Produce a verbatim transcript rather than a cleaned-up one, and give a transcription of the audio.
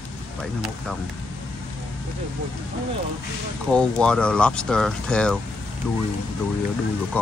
bảy mươi mốt đồng. Cold water lobster tail, đuôi đuôi đuôi của con.